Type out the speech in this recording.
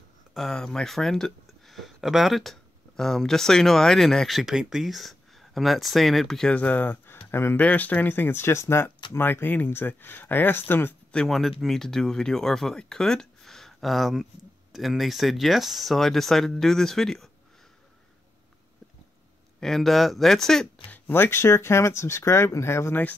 My friend about it. Just so you know, I didn't actually paint these. I'm not saying it because I'm embarrassed or anything. It's just not my paintings. I asked them if they wanted me to do a video or if I could. And they said yes, so I decided to do this video. And that's it. Like, share, comment, subscribe, and have a nice